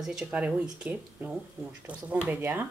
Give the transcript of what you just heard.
Zice că are whisky, nu? Nu știu, o să vom vedea.